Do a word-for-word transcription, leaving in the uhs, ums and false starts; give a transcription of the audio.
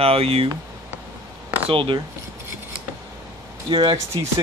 How you solder your X T six.